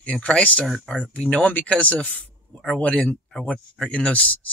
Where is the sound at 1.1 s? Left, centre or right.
Left.